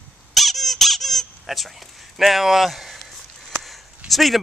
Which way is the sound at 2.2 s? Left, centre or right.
Centre.